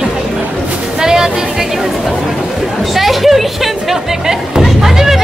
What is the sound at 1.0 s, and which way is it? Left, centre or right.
Speech, centre.